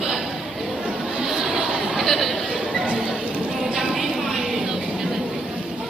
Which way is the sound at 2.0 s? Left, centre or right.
Centre.